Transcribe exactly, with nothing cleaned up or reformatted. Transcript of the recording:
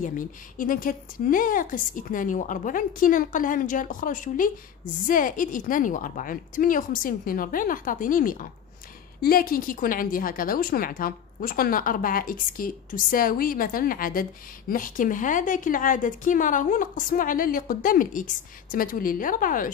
اليمين. إذا كانت ناقص اثنان وأربعون، كي ننقلها من الجهة الأخرى واش تولي؟ زائد اثنان وأربعون. ثمانية وخمسين اثنين وأربعين راح تعطيني مئة. لكن كي يكون عندي هكذا وشنو معناتها؟ واش قلنا؟ أربعة إكس كي تساوي مثلا عدد، نحكم هذاك العدد كيما راهو نقسمو على اللي قدام ال x، تما تولي لي أربعة.